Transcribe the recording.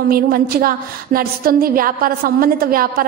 మీరు మంచిగా నడుస్తుంది. వ్యాపార సంబంధిత వ్యాపార.